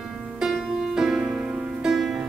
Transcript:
(no speech)